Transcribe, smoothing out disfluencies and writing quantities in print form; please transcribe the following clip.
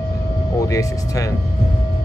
Or the A610.